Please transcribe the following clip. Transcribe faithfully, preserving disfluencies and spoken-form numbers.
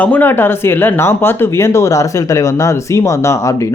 தமிழ்நாட்டு அரசியல்ல நான் பார்த்து வியந்த ஒரு அரசியல் தலைவன் தான் அது சீமான் தான் அப்படின்னு.